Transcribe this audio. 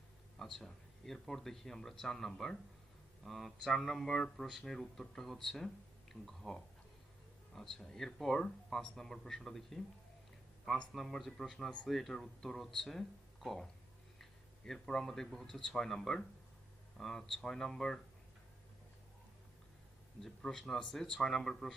আচ্ছা, এরপর দেখি আমরা 4 নাম্বার। 4 নাম্বার প্রশ্নের উত্তরটা হচ্ছে ঘ। আচ্ছা, এরপর 5 নাম্বার প্রশ্নটা দেখি। 5 নাম্বার যে প্রশ্ন আছে এটার উত্তর হচ্ছে ক। এরপর আমরা দেখব হচ্ছে 6 নাম্বার। 6 নাম্বার যে প্রশ্ন আছে, 6 নাম্বার প্রশ্ন।